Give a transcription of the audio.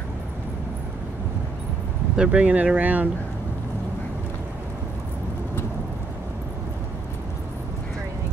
They're bringing it around.